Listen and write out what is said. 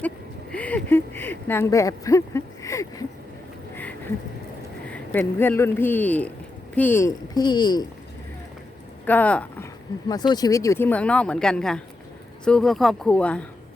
นางแบบ เป็นเพื่อนรุ่นพี่ พี่ก็มาสู้ชีวิตอยู่ที่เมืองนอกเหมือนกันค่ะ สู้เพื่อครอบครัว